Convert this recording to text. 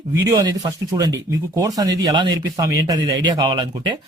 Video అనేది first చూడండి. మీకు కోర్స్ అనేది ఎలా నేర్పిస్తాం ఏంటనేది ఐడియా కావాలనుకుంటే.